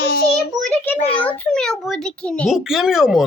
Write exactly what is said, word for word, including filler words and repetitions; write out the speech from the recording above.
Şeyi buradakini yutmuyor buradakini. Hulk yemiyor mu?